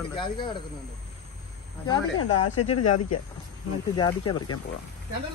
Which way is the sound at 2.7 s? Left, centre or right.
Left.